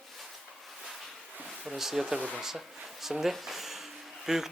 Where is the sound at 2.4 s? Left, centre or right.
Centre.